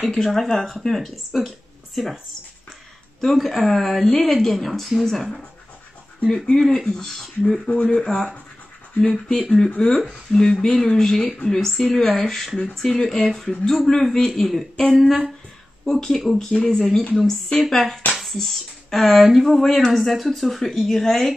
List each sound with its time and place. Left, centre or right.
0.0 s a woman's voice: centre
3.2 s a woman's voice: centre; by 8.1 s left
8.1 s a woman's voice: centre